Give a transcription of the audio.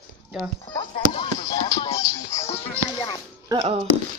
Go. Uh-oh.